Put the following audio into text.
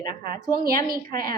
นะคะ ช่วงนี้มีใครแอบ